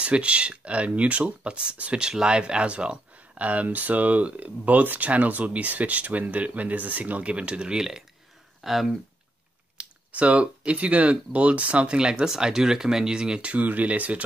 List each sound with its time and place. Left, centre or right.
0.0 s speech: right
7.7 s speech: centre
9.8 s speech: right